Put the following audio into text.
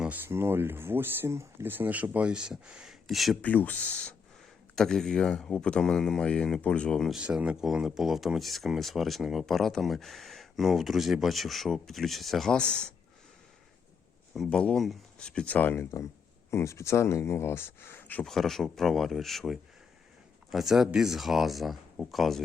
У нас 0,8, якщо не ошибаюся. І ще плюс. Так як я опыта в мене немає, я не пользувався ніколи не полуавтоматичними сварочними апаратами. Но в друзей бачив, що підключиться газ, балон спеціальний там. Ну, не спеціальний, ну газ, щоб хорошо проварювати шви. А це без газа указує.